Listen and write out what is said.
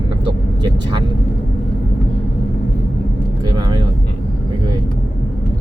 น้ำตกเจ็ดชั้น เคยมาไหมนนท์ไม่เคย